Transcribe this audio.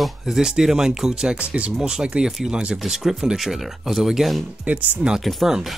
This datamined codex is most likely a few lines of the script from the trailer, although again, it's not confirmed.